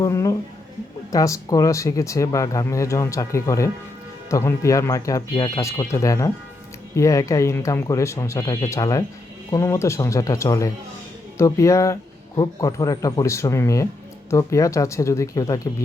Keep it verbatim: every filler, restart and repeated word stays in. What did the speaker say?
কাজ করা শিখেছে বা গার্মেন্টসে যখন চাকরি করে, তখন পিয়ার মাকে আর পিয়া কাজ করতে দেয় না। পিয়া একা ইনকাম করে সংসারটাকে চালায়, কোনো মতে সংসারটা চলে। তো পিয়া খুব কঠোর একটা পরিশ্রমী মেয়ে। তো পিয়া চাচ্ছে যদি কেউ তাকে বিয়ে।